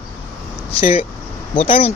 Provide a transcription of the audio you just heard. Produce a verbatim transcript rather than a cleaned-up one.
Se votaron.